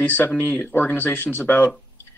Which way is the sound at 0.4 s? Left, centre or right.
Left.